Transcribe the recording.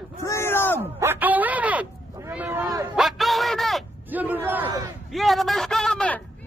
Freedom! What do we need? What do we need? Human rights! Vietnamese government!